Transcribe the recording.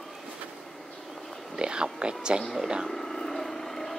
Để học cách tránh nỗi đau.